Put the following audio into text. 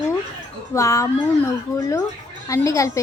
వాము, నువ్వులు అన్నీ కలిపి.